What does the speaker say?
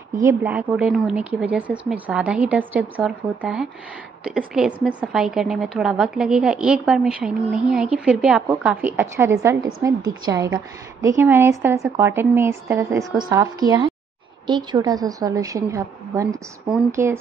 ये black wooden होने की वजह से इसमें ज़्यादा ही डस्ट एब्जॉर्ब होता है, तो इसलिए इसमें सफाई करने में थोड़ा वक्त लगेगा। एक बार में शाइनिंग नहीं आएगी, फिर भी आपको काफ़ी अच्छा रिजल्ट इसमें दिख जाएगा। देखिए मैंने इस तरह से कॉटन में इस तरह से इसको साफ़ किया है। एक छोटा सा सॉल्यूशन जो आप 1 स्पून के।